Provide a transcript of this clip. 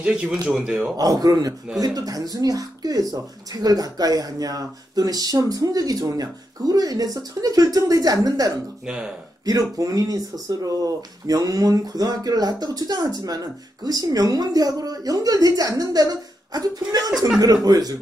굉장히 기분 좋은데요. 아, 그럼요. 네. 그게 또 단순히 학교에서 책을 가까이 하냐 또는 시험 성적이 좋으냐 그거로 인해서 전혀 결정되지 않는다는 거. 네. 비록 본인이 스스로 명문 고등학교를 나왔다고 주장하지만은 그것이 명문 대학으로 연결되지 않는다는 아주 분명한 증거를 보여주고.